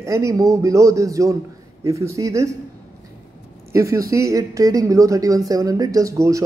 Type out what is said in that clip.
Any move below this zone, if you see this, if you see it trading below 31,700, just go short.